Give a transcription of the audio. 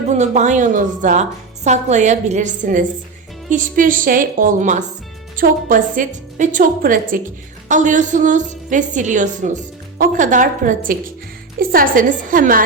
Bunu banyonuzda saklayabilirsiniz. Hiçbir şey olmaz. Çok basit ve çok pratik. Alıyorsunuz ve siliyorsunuz. O kadar pratik. İsterseniz hemen